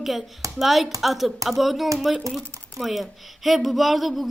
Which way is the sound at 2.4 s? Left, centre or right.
Left.